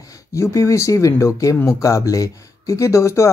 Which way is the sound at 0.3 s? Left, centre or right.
Left.